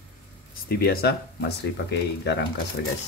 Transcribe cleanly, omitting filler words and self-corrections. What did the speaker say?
Seperti biasa, Masri pakai garam kasar guys.